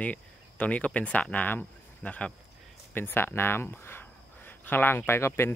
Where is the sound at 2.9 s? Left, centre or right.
Left.